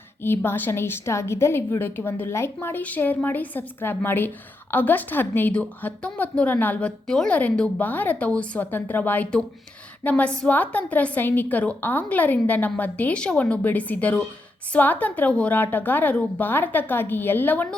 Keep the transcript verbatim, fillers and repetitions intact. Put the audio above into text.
ಈ ಭಾಷಣ ಇಷ್ಟ ಆಗಿದ್ದಲ್ಲಿ ವಿಡಿಯೋಕ್ಕೆ ಒಂದು ಲೈಕ್ ಮಾಡಿ, ಶೇರ್ ಮಾಡಿ, ಸಬ್ಸ್ಕ್ರೈಬ್ ಮಾಡಿ. ಆಗಸ್ಟ್ ಹದಿನೈದು ಹತ್ತೊಂಬತ್ತು ನೂರ ನಲವತ್ತೇಳರಂದು ಭಾರತವು ಸ್ವತಂತ್ರವಾಯಿತು. ನಮ್ಮ ಸ್ವಾತಂತ್ರ್ಯ ಸೈನಿಕರು ಆಂಗ್ಲರಿಂದ ನಮ್ಮ ದೇಶವನ್ನು ಬಿಡಿಸಿದರು. ಸ್ವಾತಂತ್ರ್ಯ ಹೋರಾಟಗಾರರು ಭಾರತಕ್ಕಾಗಿ ಎಲ್ಲವನ್ನೂ.